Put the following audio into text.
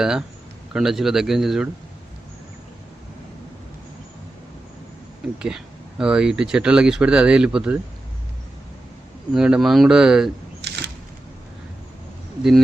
కొండచిలువ దగ్గర నుంచి చూడు. ఓకే, ఇటు చెట్లలోకి ఇచ్చి పెడితే అదే వెళ్ళిపోతుంది. ఎందుకంటే మనం కూడా దీన్ని.